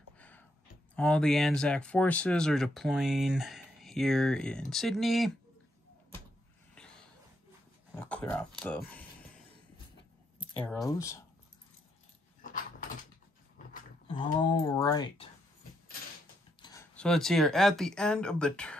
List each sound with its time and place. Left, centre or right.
0.2 s a sound: centre
0.9 s speech: centre
6.7 s a sound: centre
7.9 s speech: centre
10.6 s speech: centre
12.4 s dog: left
14.0 s speech: centre
16.6 s speech: centre